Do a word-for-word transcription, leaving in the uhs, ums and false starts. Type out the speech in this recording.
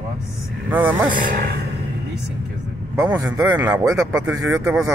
Más. Nada más. Y dicen que es de... Vamos a entrar en la vuelta, Patricio. Ya te vas a